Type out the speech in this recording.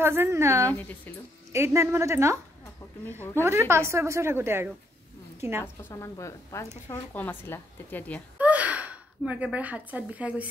2008-9 মানতে ন? তুমি সৰু। মই 5-6 বছৰ থাকোঁতে আৰু কিনা। 5 বছৰমান বয়স, 5 বছৰ কম আছিলা তেতিয়া দিয়া। মোৰ একেবাৰে হাত চাত বিষাই গৈছে।